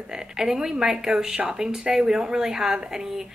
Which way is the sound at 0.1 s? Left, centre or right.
Centre.